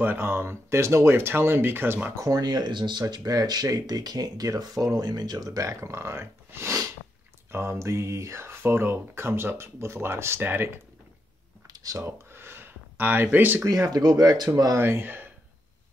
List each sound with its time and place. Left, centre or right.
0.0 s speech: right
2.1 s speech: right
11.6 s a sound: right
12.3 s a sound: right
13.7 s speech: right
14.5 s speech: right
14.8 s speech: right